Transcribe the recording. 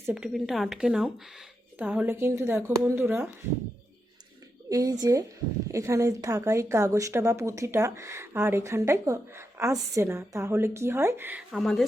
Safety পিনটা আটকে নাও, তাহলে কিন্তু দেখো বন্ধুরা, এই যে এখানে থাকা এই কাগজটা বা পুঁথিটা আর এখানটায় আসছে না। তাহলে কি হয়, আমাদের।